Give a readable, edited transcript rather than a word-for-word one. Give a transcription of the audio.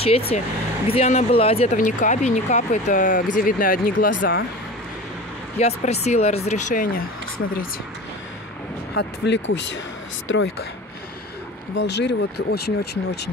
Мечети, где она была одета в никабе. Никаб — это где видно одни глаза. Я спросила разрешения. Смотрите, отвлекусь. Стройка. В Алжире вот очень-очень-очень.